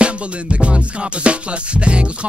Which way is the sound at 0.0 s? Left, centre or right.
Right.